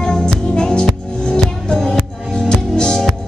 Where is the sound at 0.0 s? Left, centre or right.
Centre.